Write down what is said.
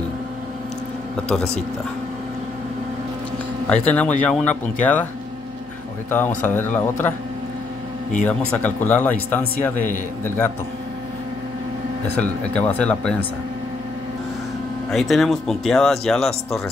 La torrecita. Ahí tenemos ya una punteada. Ahorita vamos a ver la otra y vamos a calcular la distancia del gato. Es el que va a hacer la prensa. Ahí tenemos punteadas ya las torres.